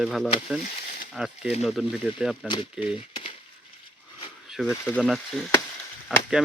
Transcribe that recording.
ভালো আছেন। আজকে নতুন ভিডিওতে আপনাদেরকে শুভেচ্ছা জানাচ্ছি। আজকে আমি